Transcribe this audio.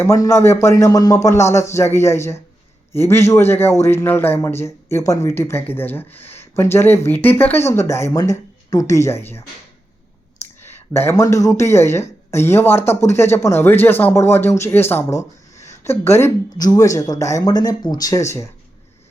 ડાયમંડના વેપારીના મનમાં પણ લાલચ જાગી જાય છે. એ બી જુએ છે કે આ ઓરિજિનલ ડાયમંડ છે, એ પણ વીંટી ફેંકી દે છે. પણ જ્યારે વીંટી ફેંકે છે ને તો ડાયમંડ તૂટી જાય છે. ડાયમંડ તૂટી જાય છે. અહીંયા વાર્તા પૂરી થાય છે, પણ હવે જે સાંભળવા જેવું છે એ સાંભળો. તો ગરીબ જુએ છે તો ડાયમંડને પૂછે છે.